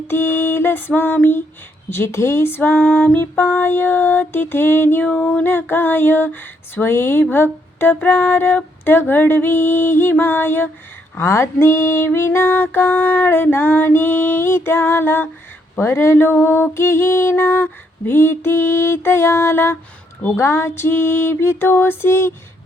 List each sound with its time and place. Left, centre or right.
0.1 s female singing: left
1.9 s female singing: left
5.0 s female singing: centre
11.2 s female singing: left